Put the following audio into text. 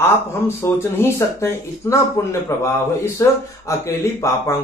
आप हम सोच नहीं सकते हैं, इतना पुण्य प्रभाव है इस अकेली पापांकुशा।